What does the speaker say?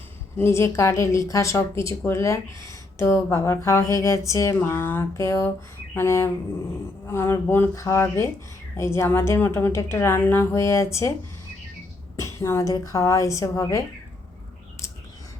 নিজে কার্ডে লেখা সব কিছু করলেন। তো বাবার খাওয়া হয়ে গেছে, মাকেও মানে আমার বোন খাওয়াবে। এই যে আমাদের মোটামুটি একটা রান্না হয়ে আছে, আমাদের খাওয়া এসব হবে।